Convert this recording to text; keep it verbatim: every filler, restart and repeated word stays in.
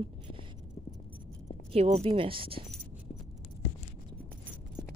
He will be missed.